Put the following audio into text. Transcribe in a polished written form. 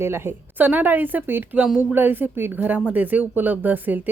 आहे. चणा डाळीचं पीठ किंवा मूग डाळीचे पीठ घरामध्ये जे उपलब्ध असेल ते.